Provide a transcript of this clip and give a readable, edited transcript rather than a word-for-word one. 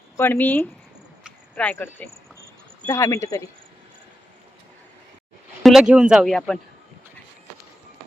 पण मी ट्राय करते 10 मिनटं तरी. तुला घेऊन जाऊया आपण.